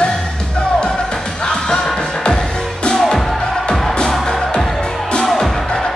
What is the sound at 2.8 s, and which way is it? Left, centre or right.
Music, centre.